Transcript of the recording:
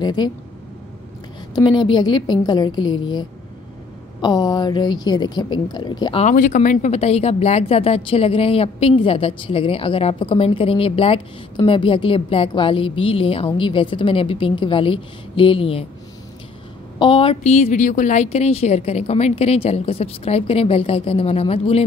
रहे थे, तो मैंने अभी अगले पिंक कलर के ले लिए। और ये देखें पिंक कलर के। आप मुझे कमेंट में बताइएगा ब्लैक ज़्यादा अच्छे लग रहे हैं या पिंक ज़्यादा अच्छे लग रहे हैं। अगर आप कमेंट करेंगे ब्लैक तो मैं अभी अगले ब्लैक वाले भी ले आऊँगी। वैसे तो मैंने अभी पिंक वाले ले लिए हैं। और प्लीज़ वीडियो को लाइक करें, शेयर करें, कमेंट करें, चैनल को सब्सक्राइब करें, बेल का आइकन दबाना मत भूलें।